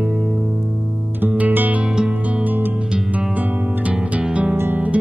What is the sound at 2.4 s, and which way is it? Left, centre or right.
Music, right.